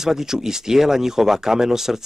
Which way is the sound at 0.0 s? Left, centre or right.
Centre.